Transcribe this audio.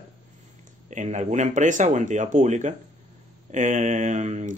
En alguna empresa o entidad pública.